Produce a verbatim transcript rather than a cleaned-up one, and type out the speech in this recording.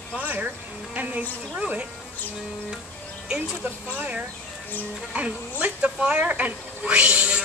Fire, and they threw it into the fire and lit the fire and whoosh.